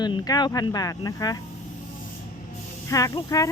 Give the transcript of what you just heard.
19,000 บาทนะคะ หากลูกค้า